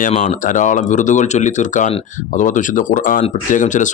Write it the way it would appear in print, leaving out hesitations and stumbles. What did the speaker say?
ധാരാളം വിറുതുകൾ ചൊല്ലി തീർക്കാൻ, അതുപോലെ വിശുദ്ധ ഖുർആൻ പ്രത്യേകം ചില.